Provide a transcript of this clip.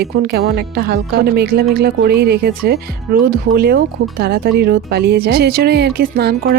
দেখুন কেমন একটা হালকা মানে মেঘলা মেঘলা করেই রেখেছে। রোদ হলেও খুব তাড়াতাড়ি রোদ পালিয়ে যায়, সেই জন্যই আর কি স্নান করার।